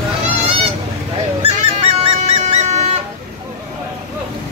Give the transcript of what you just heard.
(no speech)